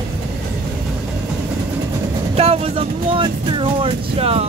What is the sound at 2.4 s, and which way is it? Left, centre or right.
Speech, right.